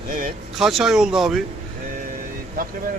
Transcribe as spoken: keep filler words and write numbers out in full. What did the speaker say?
Evet. Kaç ay oldu abi? Ee, takriben.